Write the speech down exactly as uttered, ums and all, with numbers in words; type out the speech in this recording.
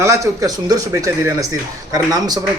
इतक्या सुंदर शुभेच्छा दिल्या नसतील, कारण नामस्मरण.